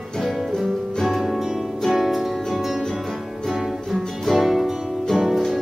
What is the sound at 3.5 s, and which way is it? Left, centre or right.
Music, centre.